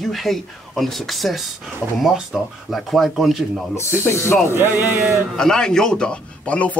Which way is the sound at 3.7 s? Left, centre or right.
Left.